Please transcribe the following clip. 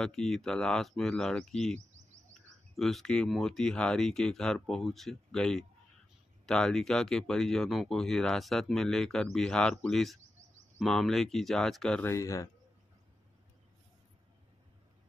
की तलाश में लड़की उसके मोतिहारी के घर पहुंच गई। तालिका के परिजनों को हिरासत में लेकर बिहार पुलिस मामले की जांच कर रही है।